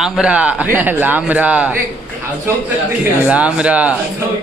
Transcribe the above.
लांब राहा, लांब राहा, लांब राहा.